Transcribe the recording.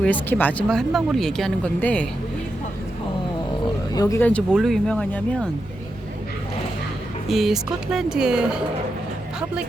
위스키 마지막 한 방울을 얘기하는 건데 여기가 이제 뭘로 유명하냐면 이 스코틀랜드의 public